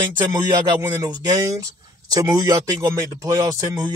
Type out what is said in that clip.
Tell me who y'all got winning those games. Tell me who y'all think gonna make the playoffs. Tell me who.